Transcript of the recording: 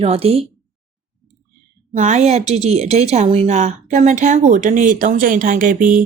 တော့သည်။5ရက်တိတိအဋိဌံဝင်ကကမ္မထမ်းကိုတနေ့၃ကြိမ်ထိုင်ခဲ့ပြီး။